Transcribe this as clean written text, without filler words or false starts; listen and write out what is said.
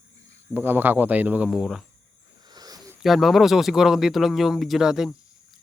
Baka makakuha tayo ng mga mura. Yan mga bro, so siguro dito lang yung video natin.